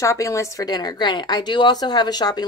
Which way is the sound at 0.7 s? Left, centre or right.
Left.